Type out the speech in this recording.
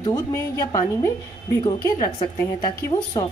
दूध में या पानी में भिगो के रख सकते हैं ताकि वो सॉफ्ट।